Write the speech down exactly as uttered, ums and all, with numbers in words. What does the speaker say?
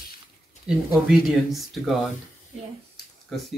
In obedience to God. Yes. Because